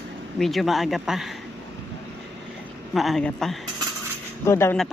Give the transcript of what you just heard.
Medyo maaga pa. Maaga pa. Go down na.